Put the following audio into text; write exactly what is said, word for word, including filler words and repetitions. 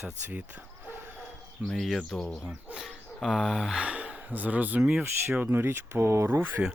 Цвіт не є довго. А, зрозумів ще одну річ по руфі.